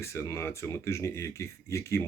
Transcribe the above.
На цьому тижні і які.